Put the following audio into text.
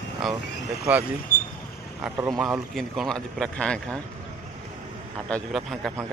ଆଉ ଦେଖ ଆଜି ହାଟର ମାହୋଲ କେମିତି କ'ଣ। ଆଜି ପୁରା ଖାଁ ଖାଁ ହାଟ, ଆଜି ପୁରା ଫାଙ୍କା ଫାଙ୍କା।